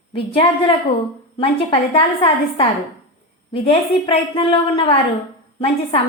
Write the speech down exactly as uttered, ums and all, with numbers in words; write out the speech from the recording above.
విద్యార్థులకు మంచి ఫలితాలు సాధిస్తారు. విదేశీ ప్రయత్నంలో ఉన్నవారు మంచి.